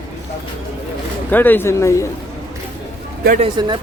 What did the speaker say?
काय टेन्शन नाही आहे, काय टेन्शन नाही.